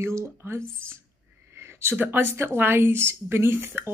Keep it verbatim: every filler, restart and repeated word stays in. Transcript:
Real us. So the us that lies beneath.